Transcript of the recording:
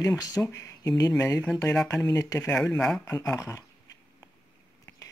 خصو يبني المعرفة انطلاقا من التفاعل مع الآخر.